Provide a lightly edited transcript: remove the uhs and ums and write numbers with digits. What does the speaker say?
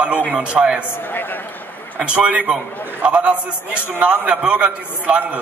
Verlogenen Scheiß. Entschuldigung, aber das ist nicht im Namen der Bürger dieses Landes.